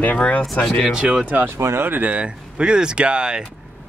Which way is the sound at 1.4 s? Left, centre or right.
Right.